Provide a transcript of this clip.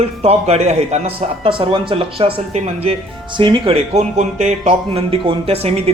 Top गाडी आहेत आणि आता सर्वांचं लक्ष असेल ते म्हणजे सेमीकडे. कोणकोणते टॉप नंदी कोणत्या सेमीत.